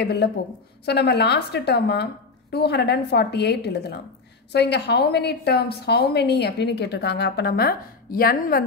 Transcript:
டேபிளில் போகும். ஸோ நம்ம லாஸ்ட் டேர்மாக 248 எழுதலாம். ஸோ இங்கே how many terms, how many அப்படின்னு கேட்டிருக்காங்க. அப்போ நம்ம என் வந்து